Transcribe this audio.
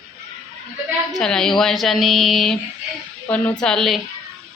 चला, युवांश आणि पनू चालले.